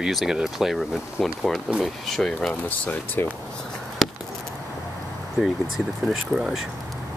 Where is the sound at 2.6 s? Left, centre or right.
Left.